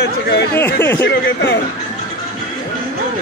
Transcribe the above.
違う、自分で広げた。